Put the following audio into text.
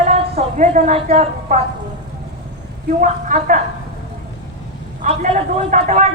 संवेदनाच्या रूपातून किंवा आता आपल्याला दोन ताटं वाढ.